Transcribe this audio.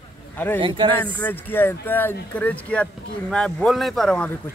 अरे इतना एनकरेज किया, इतना एनकरेज किया कि मैं बोल नहीं पा रहा हूँ अभी कुछ।